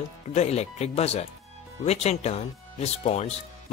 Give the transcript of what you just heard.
to the electric buzzer, which in turn responds.